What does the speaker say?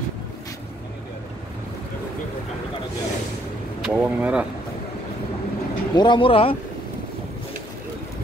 Bawang merah. Murah-murah.